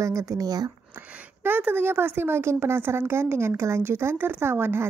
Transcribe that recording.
Banget ini ya. Nah, tentunya pasti makin penasaran kan dengan kelanjutan Tertawan.